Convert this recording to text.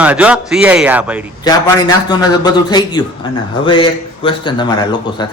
જો સીઆઈ આ પાડી. ચા પાણી નાસ્તો ને બધું થઈ ગયું અને હવે એક ક્વેશ્ચન તમારા લોકો સાથે.